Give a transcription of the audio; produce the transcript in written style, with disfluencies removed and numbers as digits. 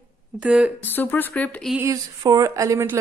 The superscript E is for element.